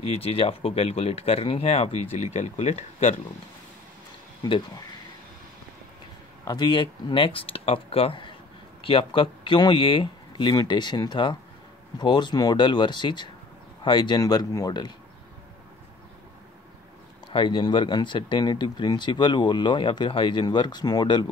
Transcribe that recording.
ये चीज़ आपको कैलकुलेट करनी है, आप इजीली कैलकुलेट कर लोगे। देखो अभी एक नेक्स्ट आपका कि आपका क्यों ये लिमिटेशन था Bohr's model versus Heisenberg model, Heisenberg uncertainty principle बोल लो या फिर हाइजेनबर्ग मॉडल।